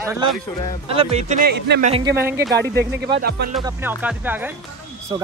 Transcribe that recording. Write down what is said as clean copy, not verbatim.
मतलब इतने महंगे महंगे गाड़ी देखने के बाद अपन लोग अपने औकात पे आ गए। सो।